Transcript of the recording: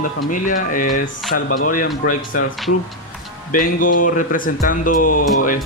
Familia es Salvadorian Breakstars Crew. Vengo representando el